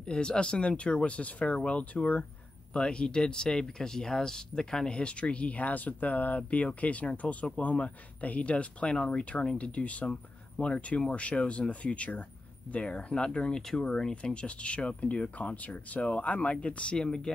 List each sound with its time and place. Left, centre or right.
0.0 s speech: centre
16.9 s speech: centre